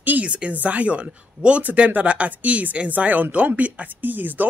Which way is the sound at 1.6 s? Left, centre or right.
Right.